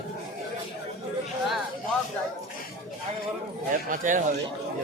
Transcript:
হ্যাঁ, 5000 হবে।